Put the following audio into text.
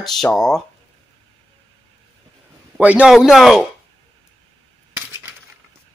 Bradshaw. Wait, no, no!